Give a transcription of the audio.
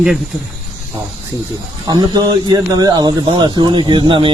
ইন্ডিয়ার ভিতরে। হ্যাঁ, চিনছি। আমরা তো ইয়ের নামে আমাদের বাংলাদেশে অনেকের নামে।